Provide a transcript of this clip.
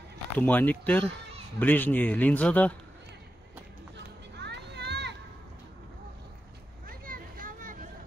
Туманниктер ближний линзада.